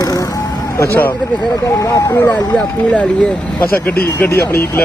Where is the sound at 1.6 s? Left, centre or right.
Left.